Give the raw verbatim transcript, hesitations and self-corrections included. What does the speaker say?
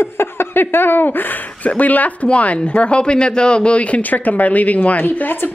I know. We left one. We're hoping that they'll, well, we can trick them by leaving one. Hey, that's a